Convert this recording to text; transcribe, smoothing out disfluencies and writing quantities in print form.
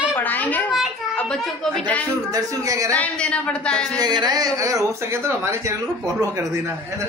पढ़ाएंगे। अब बच्चों को भी टाइम दर्शु क्या कह रहा है, टाइम देना पड़ता है। क्या कह रहा है, अगर हो सके तो हमारे चैनल को फॉलो कर देना।